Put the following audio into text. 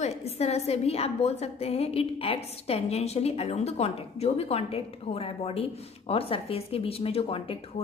इस तरह से भी आप बोल सकते हैं it acts tangentially along the contact. जो भी कॉन्टेक्ट हो रहा है बॉडी और सरफेस के बीच में जो कॉन्टेक्ट हो